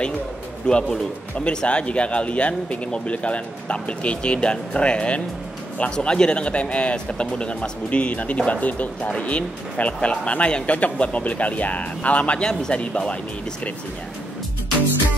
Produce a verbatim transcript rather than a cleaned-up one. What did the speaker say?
Ring dua puluh. Pemirsa, jika kalian pengen mobil kalian tampil kece dan keren, langsung aja datang ke T M S, ketemu dengan Mas Budi, nanti dibantu untuk cariin velg-velg mana yang cocok buat mobil kalian. Alamatnya bisa di bawah ini deskripsinya.